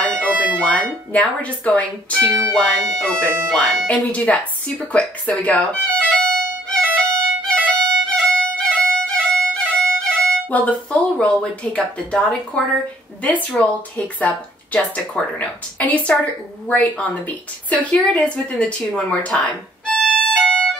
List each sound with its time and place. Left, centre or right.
0.0 s bagpipes: centre
0.6 s speech: centre
6.7 s violin: centre
10.5 s speech: centre
20.0 s music: centre